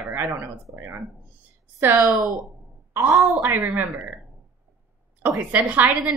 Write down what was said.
I don't know what's going on. So all I remember, okay, said hi to the